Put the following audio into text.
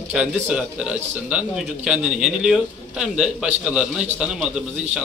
Kendi sıhhatleri açısından vücut kendini yeniliyor hem de başkalarına hiç tanımadığımız